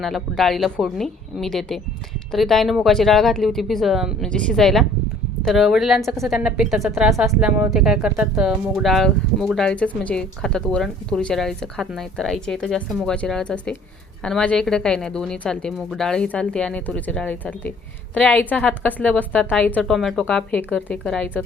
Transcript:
डाळीला फोडणी मी देते. तर इथं आईनं मुगाची डाळ घातली होती म्हणजे शिजायला. तर वडिलांचं कसं त्यांना पित्ताचा त्रास असल्यामुळं ते काय करतात, मूग डाळीचंच म्हणजे खातात वरण, तुरीच्या डाळीचं खात नाही. तर आईच्या इथं जास्त मुगाची डाळच असते आणि माझ्या इकडे काही नाही, दोन्ही चालते, मूग डाळही चालते आणि तुरीची डाळही चालते. तरी आईचा हात कसलं बसतात, आईचं टोमॅटो काप, हे कर ते कर, आईचं.